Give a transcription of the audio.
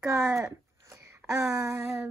Got